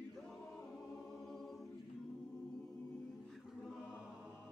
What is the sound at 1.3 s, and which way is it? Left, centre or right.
Choir, centre.